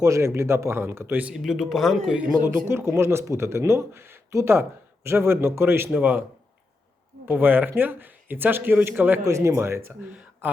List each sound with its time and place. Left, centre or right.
0.0 s speech: right
1.3 s speech: centre
2.4 s speech: right
7.3 s speech: right
9.2 s speech: right